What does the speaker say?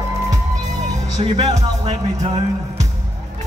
So you better not let me down.